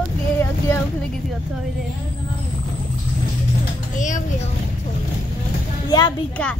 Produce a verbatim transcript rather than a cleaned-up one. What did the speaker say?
Okay, okay, I'm gonna get your toilet. Ariel toilet. Yeah, because.